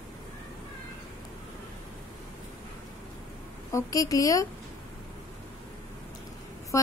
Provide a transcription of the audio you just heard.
Okay, clear?